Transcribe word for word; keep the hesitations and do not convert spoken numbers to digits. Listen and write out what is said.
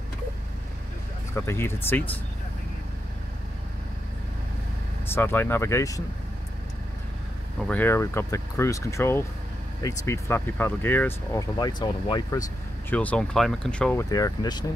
It's got the heated seats, satellite navigation. Over here we've got the cruise control, eight speed flappy paddle gears, auto lights, auto wipers, dual zone climate control with the air conditioning.